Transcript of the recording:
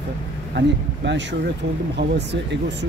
Hani ben şöhret oldum havası, egosu.